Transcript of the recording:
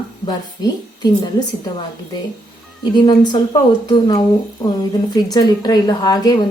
ಬರ್ಫಿ ತಿನ್ನಲು ಸಿದ್ಧವಾಗಿದೆ. ಇದನ್ನೊಂದು ಸ್ವಲ್ಪ ಹೊತ್ತು ನಾವು ಇದನ್ನು ಫ್ರಿಜ್ಜಲ್ಲಿ ಇಟ್ಟರೆ ಇಲ್ಲ ಹಾಗೆ ಒಂದು.